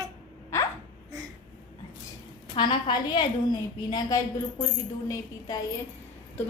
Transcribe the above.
हाँ? अच्छा, खाना खा लिया है, दूध नहीं पीना है गाइस, बिल्कुल भी दूध नहीं पीता ये। तो।